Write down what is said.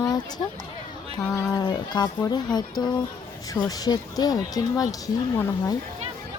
আছে, আর কাপড়ে হয়তো সর্ষের তেল কিংবা ঘি মনে হয়।